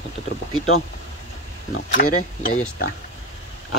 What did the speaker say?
Otro poquito. No quiere. Y ahí está.